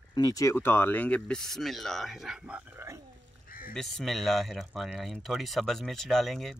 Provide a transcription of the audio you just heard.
नीचे उतार लेंगे। बिस्मिल्लाहिर्रहमानिर्रहीम, बिस्मिल्लाहिर्रहमानिर्रहीम। थोड़ी सब्ज़ मिर्च डालेंगे।